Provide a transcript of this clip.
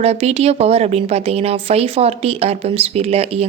PTO power அப்படின்னு பார்த்தீங்கன்னா 540 RPM ஸ்பீடில்.